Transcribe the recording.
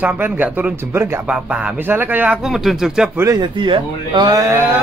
Sampean nggak turun Jember nggak apa-apa. Misalnya kayak aku medun Jogja boleh jadi ya? Boleh. Oh, iya.